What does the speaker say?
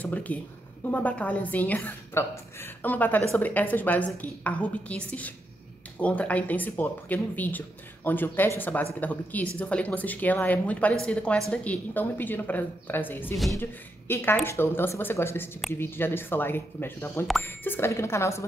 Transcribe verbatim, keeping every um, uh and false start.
Sobre o quê? Uma batalhazinha, pronto. Uma batalha sobre essas bases aqui, a Ruby Kisses contra a Intense Pop, porque no vídeo onde eu testo essa base aqui da Ruby Kisses, eu falei com vocês que ela é muito parecida com essa daqui, então me pediram pra trazer esse vídeo e cá estou. Então, se você gosta desse tipo de vídeo, já deixa seu like aqui que me ajuda muito. Se inscreve aqui no canal se você